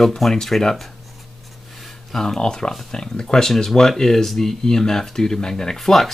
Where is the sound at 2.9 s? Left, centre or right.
Centre.